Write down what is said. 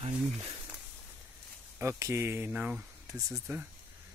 Okay, now this is the